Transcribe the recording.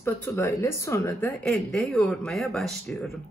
Spatula ile, sonra da elle yoğurmaya başlıyorum.